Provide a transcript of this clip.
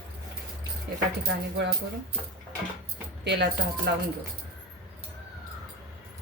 एका ठिकाणी गोळा करून तेलाचा हात लावून घेऊ.